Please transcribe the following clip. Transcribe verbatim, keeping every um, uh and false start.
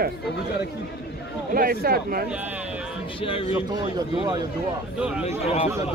But we gotta keep Wallahi, it's sad, man. Keep sharing. Your dua, your dua. Make dua.